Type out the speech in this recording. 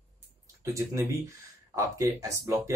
तो जितने भी आपके एस ब्लॉक के